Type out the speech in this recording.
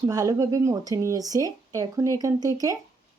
ভালোভাবে মথে নিয়েছি। এখন এখান থেকে